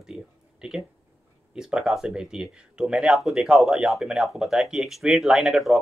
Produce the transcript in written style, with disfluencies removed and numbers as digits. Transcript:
है, ठीक है, इस प्रकार से बहती है। तो मैंने आपको देखा होगा यहाँ पे मैंने आपको बताया कि एक स्ट्रेट लाइन अगर ड्रॉ।